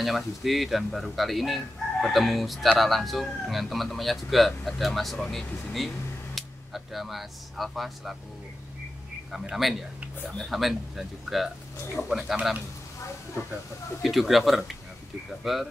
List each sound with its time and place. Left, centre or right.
0.0 s speech: centre
9.3 s speech: centre
14.0 s speech: centre